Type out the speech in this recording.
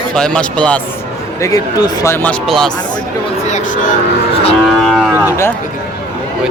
6 মাস plus. দেখি একটু, 6 মাস plus. বলছি 107। কোন দুটা? ওই।